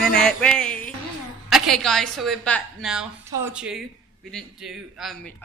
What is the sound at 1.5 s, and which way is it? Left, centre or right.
A man's voice, centre.